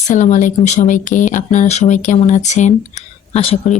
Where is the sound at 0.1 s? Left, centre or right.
Left.